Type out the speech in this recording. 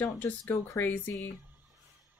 Don't just go crazy.